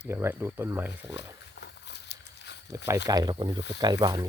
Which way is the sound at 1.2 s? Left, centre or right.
Left.